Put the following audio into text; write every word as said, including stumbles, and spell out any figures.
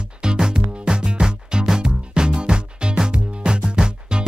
(no speech)